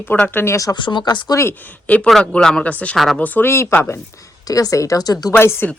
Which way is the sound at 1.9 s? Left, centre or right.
Left.